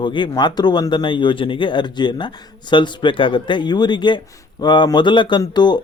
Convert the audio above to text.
ಹೋಗಿ ಮಾತೃವಂದನಾ ಯೋಜನೆಗೆ ಅರ್ಜಿಯನ್ನು ಸಲ್ಲಿಸಬೇಕಾಗತ್ತೆ. ಇವರಿಗೆ ಮೊದಲ ಕಂತು.